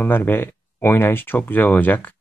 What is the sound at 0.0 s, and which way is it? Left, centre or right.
Speech, left.